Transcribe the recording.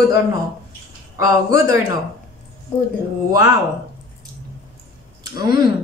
Good or no? Oh, good or no? Good. Wow.